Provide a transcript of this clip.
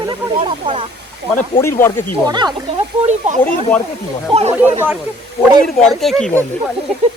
মানে পরীর বরকে কি বলে? পরীর বরকে কি বলে? পরীর বরকে কি বলে?